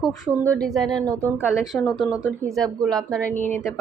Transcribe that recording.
খুব সুন্দর ডিজাইনের নতুন কালেকশন, নতুন নতুন হিজাবগুলো আপনারা নিয়ে নিতে পারেন।